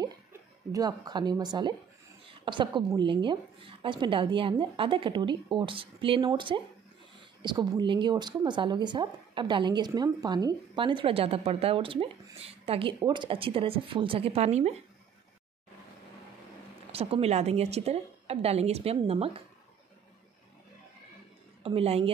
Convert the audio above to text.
जो आप खाने हो मसाले। अब सबको भून लेंगे हम। और इसमें डाल दिया हमने आधा कटोरी oats, plane oats है। इसको भून लेंगे ओट्स को मसालों के साथ। अब डालेंगे इसमें हम पानी। पानी थोड़ा ज़्यादा पड़ता है ओट्स में, ताकि ओट्स अच्छी तरह से फूल सके पानी में। अब सबको मिला देंगे अच्छी तरह। अब डालेंगे इसमें हम नमक और मिलाएंगे।